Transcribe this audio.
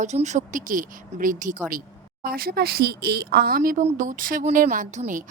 হজম শক্তিকে বৃদ্ধি করে। পাশাপাশি এই আম এবং দুধ সেবনের মাধ্যমে।